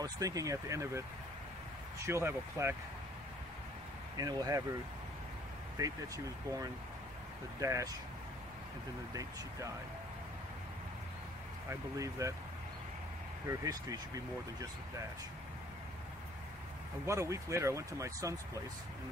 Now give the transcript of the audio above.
I was thinking at the end of it, she'll have a plaque and it will have her date that she was born, the dash, and then the date she died. I believe that her history should be more than just a dash. About a week later, I went to my son's place, and